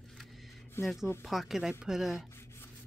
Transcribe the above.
And there's a little pocket. I put a